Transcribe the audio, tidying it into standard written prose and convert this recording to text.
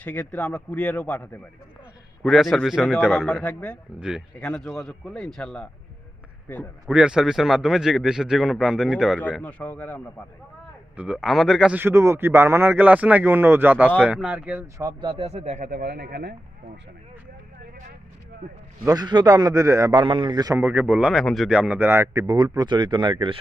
সেক্ষেত্রে আমরা কুরিয়ারও পাঠাতে পারি। আমাদের কুরিয়ার সার্ভিসেও নিতে স্ক্রিনে দেওয়া পারবে। নাম্বার থাকবে, জি, এখানে যোগাযোগ করলে ইনশাল্লাহ পেয়ে যাবেন। কুরিয়ার সার্ভিসের মাধ্যমে যে দেশের যে কোনো প্রান্তে নিতে পারবে। খুব যত্ন সহকারে আমরা পাঠাই। তো আমাদের কাছে শুধু কি বার্মা নারকেল আছে নাকি অন্য জাত আছে? সব নারকেল সব জাতে আছে, দেখাতে পারেন, এখানে সমস্যা নেই। দর্শক শ্রোতা, আপনাদের বার্মা নারকেল সম্পর্কে বললাম। এখন যদি আপনাদের আরেকটি বহুল প্রচলিত নারকেলের